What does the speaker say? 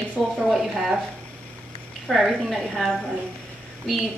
Thankful for what you have, for everything that you have. I mean, we